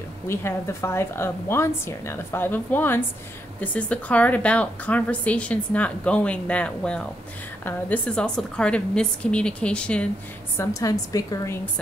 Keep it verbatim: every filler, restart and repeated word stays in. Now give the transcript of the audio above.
We have the Five of Wands here. Now, the Five of Wands, this is the card about conversations not going that well. Uh, this is also the card of miscommunication, sometimes bickering,